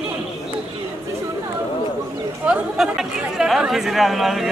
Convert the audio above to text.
खिचिराख्नु।